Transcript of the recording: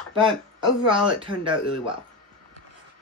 But overall, it turned out really well.